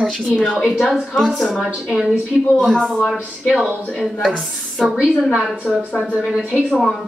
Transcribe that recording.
You know, it does cost so much, and these people have a lot of skills, and that's the reason that it's so expensive, and it takes a long